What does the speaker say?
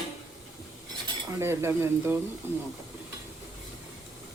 അവിടെ എല്ലാം വെന്തോന്ന് നോക്കാം.